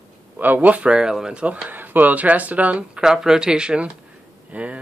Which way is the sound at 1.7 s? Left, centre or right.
Right.